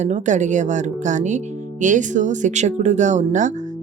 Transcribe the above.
కడిగేవారు. కానీ యేసు శిక్షకుడుగా ఉన్న.